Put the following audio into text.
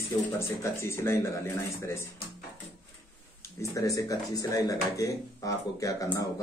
इसके ऊपर से कच्ची सिलाई लगा लेना इस तरह से। इस तरह से कच्ची सिलाई लगा के आपको क्या करना होगा।